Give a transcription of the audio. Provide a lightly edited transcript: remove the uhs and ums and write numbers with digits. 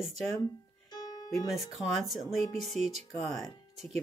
Wisdom, we must constantly beseech God to give.